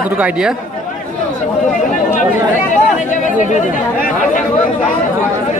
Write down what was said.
কতটুকু আইডিয়া?